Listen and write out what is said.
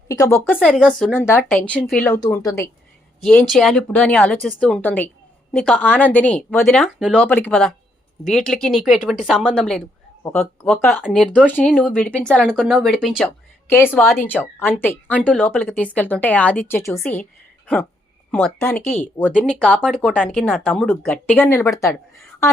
ఇక ఒక్కసారిగా Sunanda tension feel అవుతూ ఉంటుంది. ఏం చేయాలి ఇప్పుడు అని ఆలోచిస్తూ ఉంటుంది. ఇక ఆనందిని, వదినా నువ్వు లోపలికి పద, వీటికి నీకు ఎటువంటి సంబంధం లేదు, ఒక నిర్దోషిని నువ్వు విడిపించాలనుకున్నావు, విడిపించావు, కేసు వాదించావు అంతే అంటూ లోపలికి తీసుకెళ్తుంటే ఆదిత్య చూసి, మొత్తానికి వదిన్ని కాపాడుకోవటానికి నా తమ్ముడు గట్టిగా నిలబడతాడు.